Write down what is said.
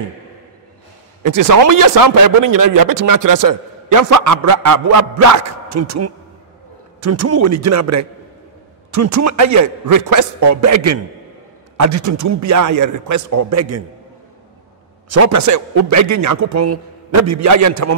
Nti sɛ wɔyɛ saa mpaebɔ no nyinaa wie a, bɛtumi akyerɛ sɛ yɛmfa abra aboa black, tuntum. Tuntum wɔ ne gyinaberɛ. Tuntum yɛ request or begging. Ade tuntum biara yɛ request or begging. Sɛ wopɛ sɛ wobɛge Nyankopɔn na biribi ayɛ ntɛm.